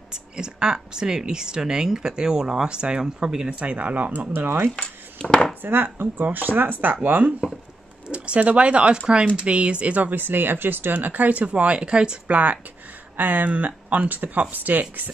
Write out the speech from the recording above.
It's absolutely stunning, but they all are, so I'm probably going to say that a lot, I'm not going to lie. So that, oh gosh, so that's that one. So the way that I've chromed these is obviously I've just done a coat of white, a coat of black onto the pop sticks.